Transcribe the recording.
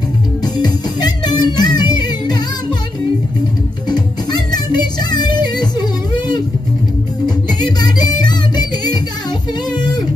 Iná láì rámọ́ni, alábíṣẹ́rì sùúrù, níbàdí rábìlì gàfúrú.